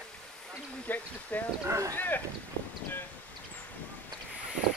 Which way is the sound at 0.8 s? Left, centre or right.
Left.